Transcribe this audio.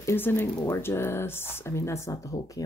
Isn't it gorgeous? I mean, that's not the whole